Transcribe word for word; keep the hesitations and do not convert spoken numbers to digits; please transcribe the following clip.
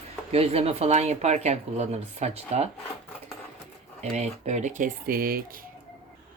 Gözleme falan yaparken kullanırız saçta. Evet, böyle kestik.